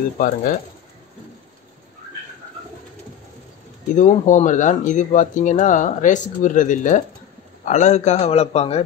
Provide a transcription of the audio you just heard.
இது பாருங்கள், இதுவும் ஹோமர் தான். இது பார்த்தீங்கன்னா ரேஸுக்கு விடுறதில்லை, அழகுக்காக வளர்ப்பாங்க.